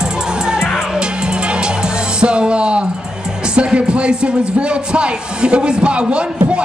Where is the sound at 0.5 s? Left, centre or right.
Centre.